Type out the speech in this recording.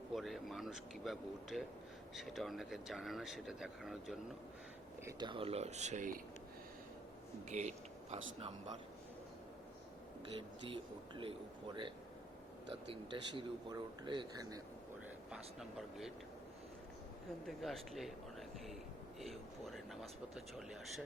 উপরে মানুষ কিভাবে উঠে সেটা অনেকে জানে না, সেটা দেখানোর জন্য। এটা হলো সেই gate, 5 number gate দিয়ে উঠলে উপরে, তা তিনটা সিঁড়ি উপরে উঠলে এখানে উপরে 5 নাম্বার গেট। এখান থেকে আসলে অনেকেই এই উপরে নামাজ পড়তে চলে আসে।